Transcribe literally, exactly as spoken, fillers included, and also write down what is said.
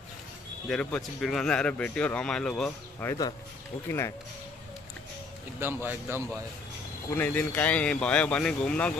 धेरै पछि वीरगन्ज आएर भेट्यो, रमाइलो भयो है त, हो कि नै? एकदम भयो, एकदम भयो। कुनै दिन काहीँ भयो भने घुम्न।